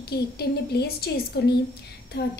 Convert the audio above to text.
cake టిన్ని place చేసుకొని 30